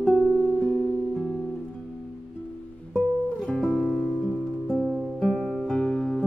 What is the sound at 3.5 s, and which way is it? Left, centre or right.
Music, centre.